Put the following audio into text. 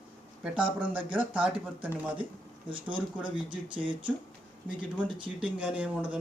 పిఠాపురం దగ్గర తాటిపర్తి అండి మాది. మీరు స్టోర్కి కూడా విజిట్ చేయొచ్చు. మీకు ఎటువంటి చీటింగ్ కానీ ఏమి ఉండదండి.